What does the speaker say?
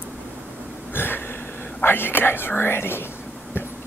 Are you guys ready?